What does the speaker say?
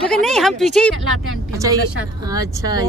क्योंकि नहीं, हम पीछे ही लाते हैं आंटी। अच्छा।